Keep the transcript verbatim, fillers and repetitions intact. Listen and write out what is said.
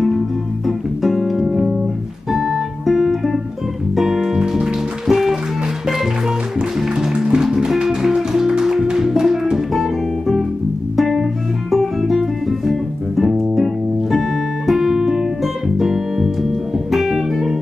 (no speech)